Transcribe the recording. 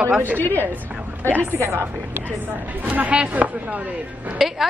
Hollywood Studios. I just forget about food. Yes. My hair looks retarded. It